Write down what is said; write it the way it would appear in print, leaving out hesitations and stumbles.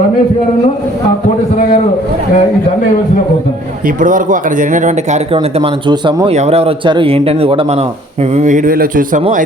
రమేష్ గారు, కోటేశ్వరరావు గారు ఈ దండ వేయవలసిందిగా కోరుతున్నాం. ఇప్పటి వరకు అక్కడ జరిగినటువంటి కార్యక్రమం అయితే మనం చూసాము. ఎవరెవరు వచ్చారు ఏంటనేది కూడా మనం వీడియోలో చూసాము.